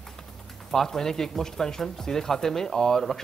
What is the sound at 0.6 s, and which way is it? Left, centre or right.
Speech, centre.